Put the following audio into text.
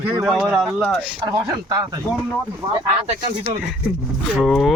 আমার আল্লাহ। আর বসেন তাড়াতাড়ি। হাত একখান ভিতরে।